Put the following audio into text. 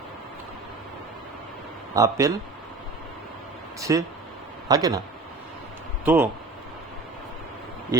આપેલ છે, હા કે ના? તો.